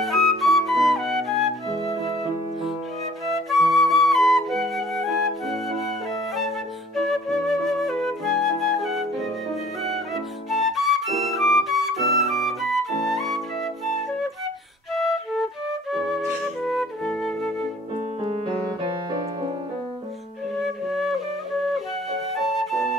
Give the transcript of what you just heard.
(no speech)